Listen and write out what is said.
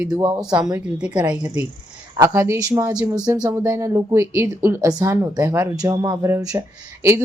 દુઆઓ સામૂહિક રીતે કરાઈ હતી. આખા દેશમાં આજે મુસ્લિમ સમુદાયના લોકોએ ઈદ ઉલ અઝહાનો તહેવાર ઉજવવામાં આવી રહ્યો છે. ઈદ.